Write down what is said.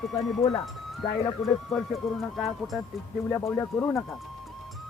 ठिकाणी बोला, गायीला कुठे स्पर्श करू नका, कुठं चिवल्या बावल्या करू नका.